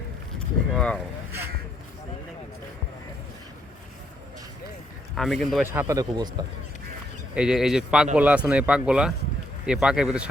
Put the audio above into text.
Wow. আমি কিন্তু ভাই সাঁতারে খুব ওস্তাদ। এই যে পাকগোলা আছে না, এই পাকগোলা, এই পাকের ভিতরে।